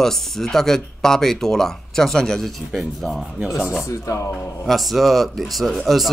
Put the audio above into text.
20，大概8倍多啦，这样算起来是几倍？你知道吗？你有算过？ 24到啊，12、12、24。